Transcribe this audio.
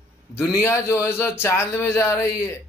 दुनिया जो है सो चांद में जा रही है।